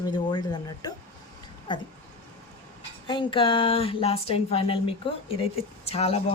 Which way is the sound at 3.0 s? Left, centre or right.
Centre.